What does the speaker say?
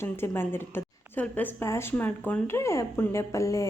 ಬಂದಿರ್ತದೆ. ಸ್ವಲ್ಪ ಸ್ಮ್ಯಾಶ್ ಮಾಡಿಕೊಂಡ್ರೆ ಪುಂಡೆ ಪಲ್ಯ.